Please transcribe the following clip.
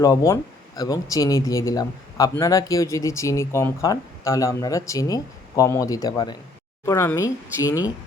লবণ এবং চিনি দিয়ে দিলাম। আপনারা কেউ যদি চিনি কম খান তাহলে আপনারা চিনি কমও দিতে পারেন। এরপর আমি চিনি।